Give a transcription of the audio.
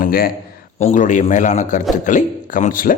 உங்களுடைய மேலான கருத்துக்களை கமெண்ட்ஸில்.